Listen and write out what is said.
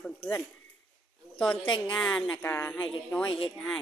เพื่อนๆ ตอนแต่งงานน่ะก็ให้เด็กน้อยเฮ็ดให้